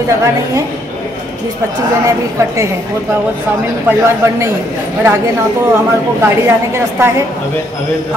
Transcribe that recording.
जगह नहीं है, 20-25 जने अभी इकट्ठे हैं और शामिल परिवार बढ़ नहीं है और आगे ना तो हमारे को गाड़ी जाने के रास्ता है।